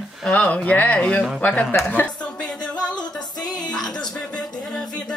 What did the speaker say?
Oh, yeah, you わかった。 Perdeu a luta sim. Adeus bebedeira, vida.